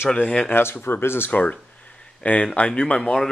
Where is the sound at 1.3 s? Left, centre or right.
Left.